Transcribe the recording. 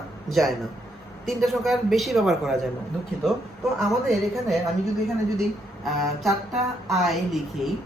যায় না, তিনটা সংখ্যার বেশি ব্যবহার করা যায় না, দুঃখিত। তো আমাদের এখানে আমি যদি এখানে যদি চারটা আই লিখি।